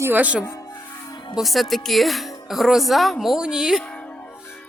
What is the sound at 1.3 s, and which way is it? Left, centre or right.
Speech, centre.